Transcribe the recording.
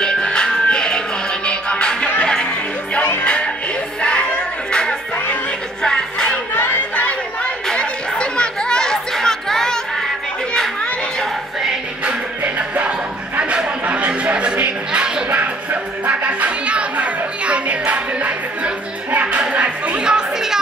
Yeah, they want a nigga. You better keep your girl inside. 'Cause girls sucking niggas dry. Ain't nothing, nigga. You see my girl, you see my girl. We get money. I know I'm about to trouble, nigga. So I don't trip. I got shoes on my We out here. But we gonna see y'all.